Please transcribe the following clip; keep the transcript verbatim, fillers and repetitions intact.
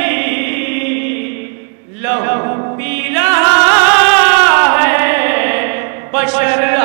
लहू पी रहा है बशर।